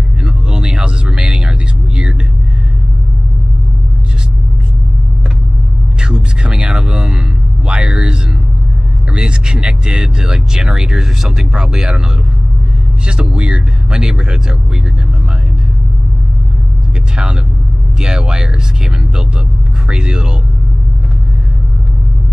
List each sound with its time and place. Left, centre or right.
0.2 s vehicle: right
5.9 s a sound: right
13.0 s speech: right
17.9 s speech: centre